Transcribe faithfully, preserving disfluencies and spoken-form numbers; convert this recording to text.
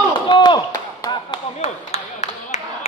Tuh, cakep Om Yus.